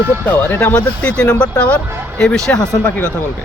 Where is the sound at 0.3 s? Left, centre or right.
Left.